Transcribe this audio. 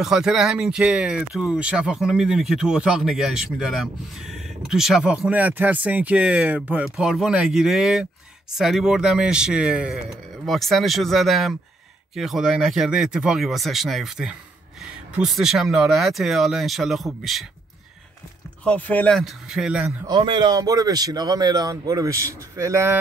خاطر همین که تو شفاخونه می‌دونی که تو اتاق نگهش می‌دارم، تو شفاخونه از ترس این که پارو نگیره سریع بردمش واکسنشو زدم که خدای نکرده اتفاقی واسش نیفته. پوستش هم ناراحته، حالا انشالله خوب می‌شه. خب فعلا آقا مهران برو بشین، آقا مهران برو بشین فعلا.